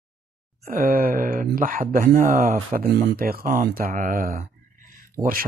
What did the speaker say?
نلاحظ هنا في هذه المنطقة نتاع ورشة.